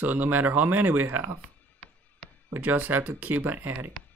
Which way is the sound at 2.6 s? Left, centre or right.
Right.